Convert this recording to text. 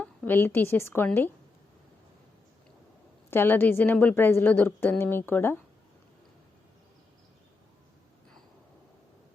వెళ్ళి తీసేసుకోండి. చాలా రీజనబుల్ ప్రైస్లో దొరుకుతుంది మీకు కూడా.